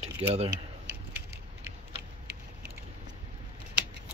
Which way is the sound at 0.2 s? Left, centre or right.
Right.